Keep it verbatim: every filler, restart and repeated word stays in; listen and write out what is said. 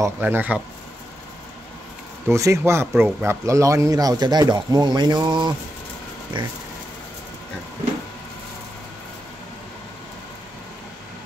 อกแล้วนะครับ ดูซิว่าปลูกแบบร้อนๆนี้เราจะได้ดอกม่วงไหมเนาะ นะ